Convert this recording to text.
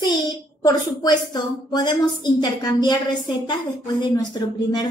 Sí, por supuesto, podemos intercambiar recetas después de nuestro primer